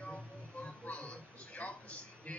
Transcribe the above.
Y'all want her to run so y'all can see.